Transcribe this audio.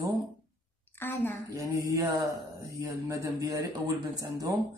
أنا. يعني هي المدام ديالي، أول بنت عندهم.